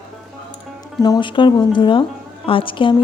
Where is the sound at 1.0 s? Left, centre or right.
Centre.